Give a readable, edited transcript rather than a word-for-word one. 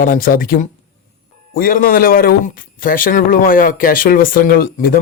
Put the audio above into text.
കാണാൻ സാധിക്കും. ഉയർന്ന നിലവാരവും ഫാഷനബിളുമായ കാഷ്വൽ വസ്ത്രങ്ങൾ.